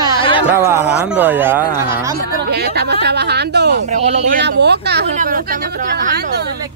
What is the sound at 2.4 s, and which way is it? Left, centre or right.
Speech, right.